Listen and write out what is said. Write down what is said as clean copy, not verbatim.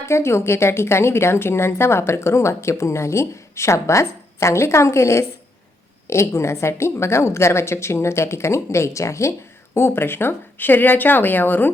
वाक्यात योग्य त्या ठिकाणी विरामचिन्हांचा वापर करून वाक्य पुन्हा लिही. शाब्बास, चांगले काम केलेस. एक गुणासाठी बघा, उद्गारवाचक चिन्ह त्या ठिकाणी द्यायचे आहे. उ प्रश्न, शरीराच्या अवयवावरून.